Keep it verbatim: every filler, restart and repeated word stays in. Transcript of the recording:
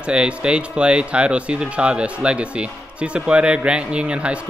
A stage play titled Cesar Chavez Legacy. Si se puede, Grant Union High School.